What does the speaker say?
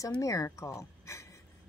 A miracle.